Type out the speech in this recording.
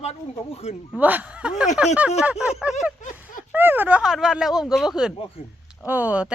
วัดอุ้มก็บ่ขึ้น ว่า เฮ้ย มันว่าฮอดวัดแล้วอุ้มก็บ่ขึ้น บ่ขึ้น โอ้